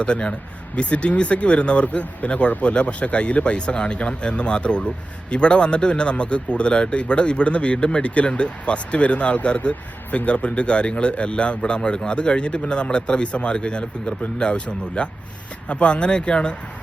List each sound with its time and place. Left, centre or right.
0.0 s speech: left